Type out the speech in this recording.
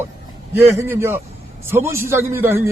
예, 형님, 여 서문시장입니다, 형님.